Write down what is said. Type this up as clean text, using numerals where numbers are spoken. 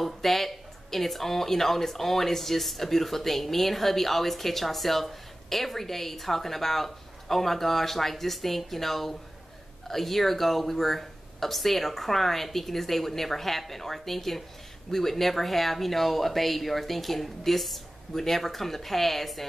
That in its own, you know, on its own is just a beautiful thing. Me and hubby always catch ourselves every day talking about, oh my gosh, like just think, you know, a year ago we were upset or crying, thinking this day would never happen, or thinking we would never have, you know, a baby, or thinking this would never come to pass.